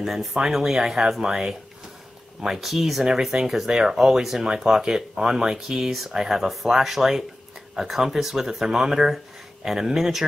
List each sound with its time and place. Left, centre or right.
0.0 s speech: centre